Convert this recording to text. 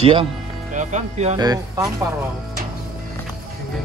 Dia. Ya kan dia tampar loh.